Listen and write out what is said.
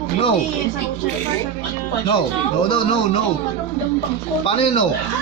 No. No. No, no, no, no. Paano yun no?